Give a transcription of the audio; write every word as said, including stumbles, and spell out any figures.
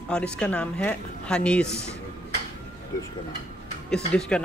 और इसका नाम है हनीस। डिश का नाम। इस डिश का।